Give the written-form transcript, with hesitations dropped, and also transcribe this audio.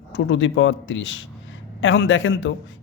2 to the power 30। এখন দেখেন তো।